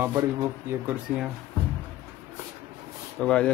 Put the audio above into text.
वहाँ पर भी बुक की है कुर्सियाँ। तो गाइस।